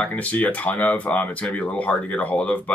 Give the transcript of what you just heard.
Not going to see a ton of. It's going to be a little hard to get a hold of, but.